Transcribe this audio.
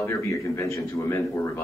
There be a convention to amend or revise.